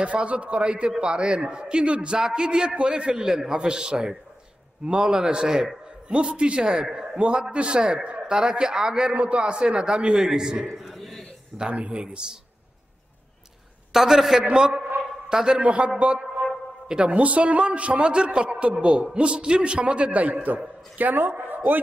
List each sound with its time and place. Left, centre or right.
0.0 s a man's voice: right
10.8 s a sound: centre
11.5 s a man's voice: centre
13.9 s a man's voice: centre
15.0 s dog: centre
16.0 s a man's voice: right